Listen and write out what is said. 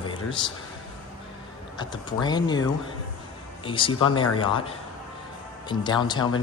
Elevators at the brand new AC by Marriott in downtown.